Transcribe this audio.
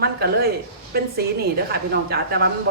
มันก็เลยเป็นสีนี่เด้อค่ะพี่น้องจ๋าแต่ว่ามัน